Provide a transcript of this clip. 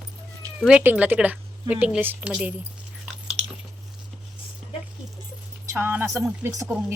वेटिंगला तिकडं, वेटिंग लिस्टमध्ये आहे ती. छान असं मग मिक्स करून.